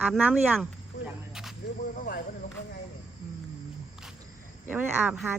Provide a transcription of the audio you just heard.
อาบน้ำหรือยัง ยังไม่ได้อาบหา